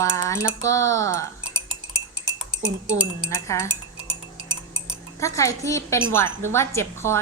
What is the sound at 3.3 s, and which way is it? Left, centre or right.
Speech, centre.